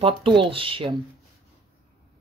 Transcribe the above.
Потолще.